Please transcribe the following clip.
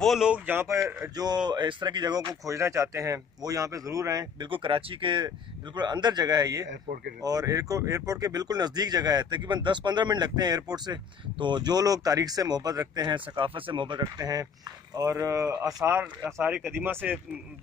वो लोग यहाँ पर जो इस तरह की जगहों को खोजना चाहते हैं वो यहाँ पे ज़रूर आएँ। बिल्कुल कराची के बिल्कुल अंदर जगह है ये, और एयरपोर्ट के बिल्कुल नज़दीक जगह है। तकरीबन 10-15 मिनट लगते हैं एयरपोर्ट से। तो जो लोग तारीख़ से मोहब्बत रखते हैं, सकाफ़त से मोहब्बत रखते हैं और आसार कदीमा से।